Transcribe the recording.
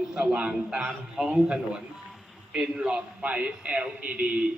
สว่างตามท้องถนน เป็นหลอดไฟ LED